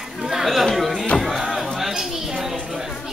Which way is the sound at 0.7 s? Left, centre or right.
Centre.